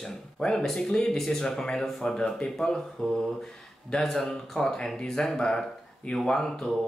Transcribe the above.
Well, basically this is recommended for the people who doesn't code and design, but you want to